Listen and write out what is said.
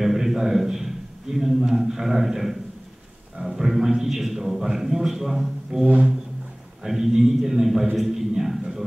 Приобретают именно характер прагматического партнерства по объединительной повестке дня,